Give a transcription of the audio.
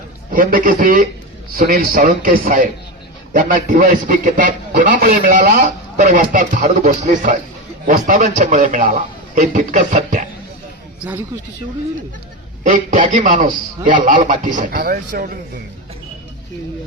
हिंदकेसरी सुनील साळुंके साहेब यांना डीवायएसपी किताब कोणामुळे मिळाला? तर वस्ताद भारत भोसले साहेब वस्तादांच्यामुळे मिळाला. हे तितकंच सत्य आहे. झाली कुस्ती शेवटी गेली. एक त्यागी माणूस या लाल मातीसाठी. शेवटी.